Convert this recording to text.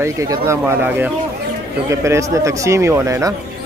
कि कितना माल आ गया, क्योंकि फिर इसने तकसीम ही होना है ना।